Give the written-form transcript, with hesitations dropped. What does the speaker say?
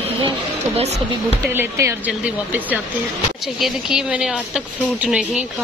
तो बस अभी भुट्टे लेते हैं और जल्दी वापस जाते हैं। अच्छा ये देखिए, मैंने आज तक फ्रूट नहीं खा।